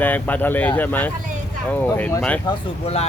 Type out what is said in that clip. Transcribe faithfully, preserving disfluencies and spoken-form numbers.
ดงปลาทะเลใช่ไหม ทะเลจ้ะ โอ้เห็นไหม เขาสูตรโบราณ.